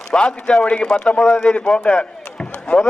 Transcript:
வாக்குச்சாவடிக்கு 19ஆம் தேதி போங்க.